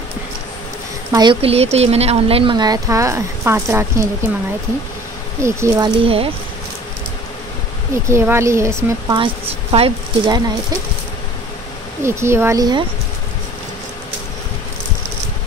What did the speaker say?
भाइयों के लिए। तो ये मैंने ऑनलाइन मंगाया था, 5 राखी जो कि मंगाई थी। एक ये वाली है, एक ये वाली है, इसमें 5 डिज़ाइन आए थे। एक ये वाली है।